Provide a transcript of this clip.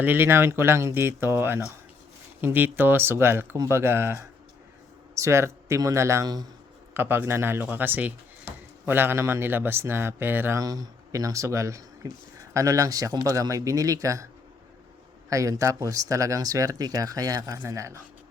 Lilinawin ko lang, hindi to sugal. Kumbaga, swerte mo na lang kapag nanalo ka kasi wala ka naman nilabas na perang pinangsugal. Ano lang siya, kumbaga may binili ka, ayun, tapos talagang swerte ka kaya ka nanalo.